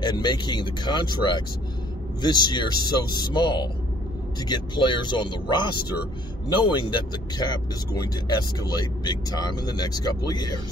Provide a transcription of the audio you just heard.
And making the contracts this year so small to get players on the roster, knowing that the cap is going to escalate big time in the next couple of years.